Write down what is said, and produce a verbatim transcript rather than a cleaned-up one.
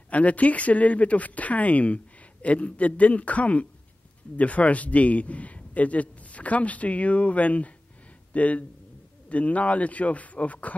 And it takes a little bit of time. It, it didn't come the first day. It, it comes to you when the, the knowledge of, of